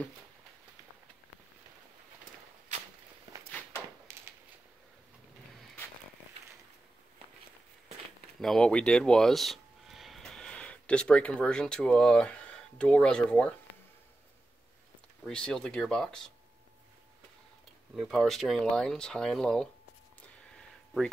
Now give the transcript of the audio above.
Now what we did was disc brake conversion to a dual reservoir, resealed the gearbox, new power steering lines, high and low,